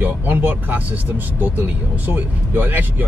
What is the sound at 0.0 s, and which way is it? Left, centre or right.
Speech, right.